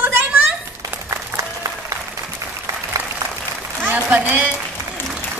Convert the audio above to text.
ございます。やっぱね。